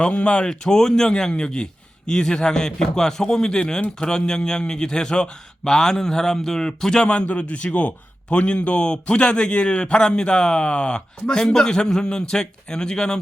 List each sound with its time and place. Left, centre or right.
0.0 s a man's voice: left
11.3 s speech: centre